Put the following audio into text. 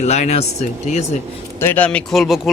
Line আসছে, ঠিক আছে। তো এটা আমি খুলবো।